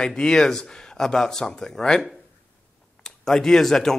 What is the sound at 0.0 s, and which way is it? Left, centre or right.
Speech, centre.